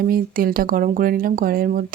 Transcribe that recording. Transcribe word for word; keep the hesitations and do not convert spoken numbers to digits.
আমি তেলটা গরম করে নিলাম কড়াইয়ের মধ্যে।